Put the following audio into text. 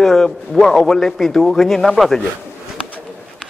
Buang overlapping tu hanya 16 saja.